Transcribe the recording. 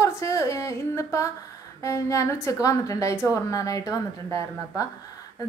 കുറച്ച് ഇന്നിപ്പോൾ ഞാൻ ഉച്ചക്ക് വന്നിട്ടുണ്ടായി, ചോറുണ്ണാനായിട്ട് വന്നിട്ടുണ്ടായിരുന്നു. അപ്പം.